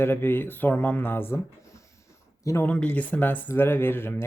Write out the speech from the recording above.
Bir sormam lazım. Yine onun bilgisini ben sizlere veririm. Ne